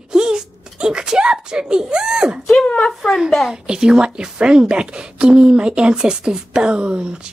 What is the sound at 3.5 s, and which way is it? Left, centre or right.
A woman's voice, centre.